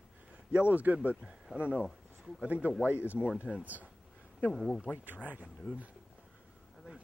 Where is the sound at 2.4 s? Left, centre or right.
Right.